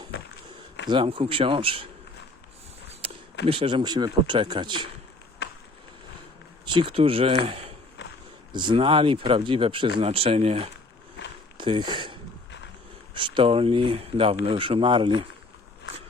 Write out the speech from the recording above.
Zamku Książ? Myślę, że musimy poczekać. Ci, którzy znali prawdziwe przeznaczenie tych sztolni, dawno już umarli.